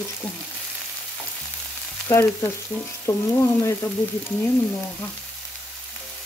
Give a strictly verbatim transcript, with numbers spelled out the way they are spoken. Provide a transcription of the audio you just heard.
Кажется, что много, но это будет немного.